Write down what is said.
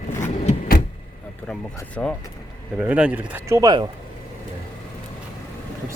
앞으로 한번 가서 여기다 이렇게 다 좁아요. 네.